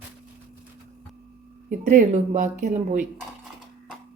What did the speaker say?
ഇത്രയേ ഉള്ളൂ, ബാക്കിയെല്ലാം പോയി.